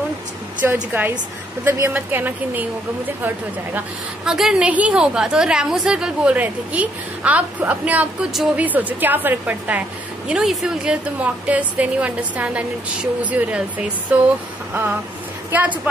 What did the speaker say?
जज गाइस, मतलब ये मत कहना कि नहीं होगा, मुझे हर्ट हो जाएगा। अगर नहीं होगा तो रैमो सर कल बोल रहे थे कि आप अपने आप को जो भी सोचो, क्या फर्क पड़ता है। You know, if you give the mock test then you understand and it shows your real face. So क्या छुपा।